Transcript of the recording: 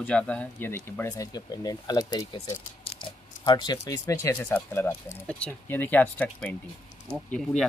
ज़्यादा है। ये देखिए बड़े साइज के पेंडेंट अलग तरीके से हार्ट शेप पे, इसमें 6 से 7 कलर आते हैं। अच्छा। ये देखिए एब्स्ट्रैक्ट पेंटिंग, ये पूरी।